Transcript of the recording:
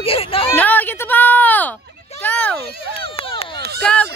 Get it, Noah. Noah, get the ball. Go. Go.